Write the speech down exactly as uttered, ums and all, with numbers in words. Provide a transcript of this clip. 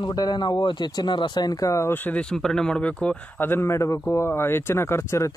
ಗುಟ್ಟಲೆ ನಾವು ಹೆಚ್ಚಿನ ರಾಸಾಯನಿಕ ಔಷಧಿ ಸಿಂಪರಣೆ ಮಾಡಬೇಕು, ಅದನ್ನು ಮಾಡಬೇಕು, ಹೆಚ್ಚಿನ ಖರ್ಚಿರುತ್ತೆ.